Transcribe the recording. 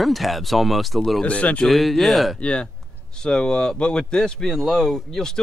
Rim tabs almost a little bit. Essentially, dude. Yeah. So, but with this being low, you'll still